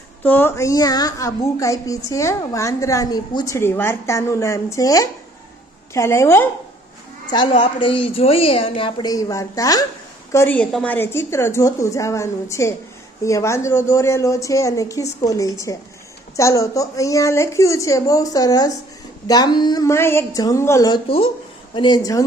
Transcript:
તો અહીંયા આ બુક આપી છે, વાંદરાની પૂંછડી વાર્તાનું નામ છે. ખ્યાલ આવ્યો? ચાલો આપણે એ જોઈએ અને આપણે એ વાર્તા કરીએ. તમારે ચિત્ર જોતું જવાનું છે. અહીંયા વાંદરો દોરેલો છે અને ખિસકોલી છે. ચાલો, તો અહીંયા લખ્યું છે બહુ સરસ. ગામમાં એક જંગલ હતું અને જંગલ.